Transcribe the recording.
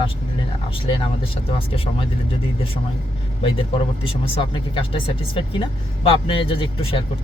আসলেন, আমাদের সাথেও আজকে সময় দিলেন, যদি ঈদের সময় বা ঈদের পরবর্তী সময়। সো আপনি কি কাজটায় স্যাটিসফাইড কিনা, বা আপনি যদি একটু শেয়ার করতেন।